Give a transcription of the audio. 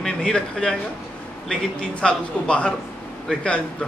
में नहीं रखा जाएगा, लेकिन 3 साल उसको बाहर रखा।